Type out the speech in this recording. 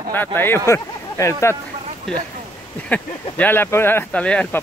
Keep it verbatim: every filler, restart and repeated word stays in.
Tata ahí, el tata. Ya, ya le ha hasta el papá.